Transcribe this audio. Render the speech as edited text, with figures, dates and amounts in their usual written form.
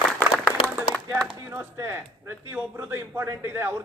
ಪ್ರತಿ ಒಂದು ವಿದ್ಯಾರ್ಥಿನೂ ಅಷ್ಟೇ, ಪ್ರತಿ ಒಬ್ರದ್ದು ಇಂಪಾರ್ಟೆಂಟ್ ಇದೆ. ಅವ್ರ.